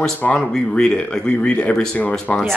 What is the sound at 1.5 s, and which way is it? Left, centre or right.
Speech, left.